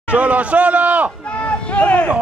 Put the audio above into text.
Solo, solo!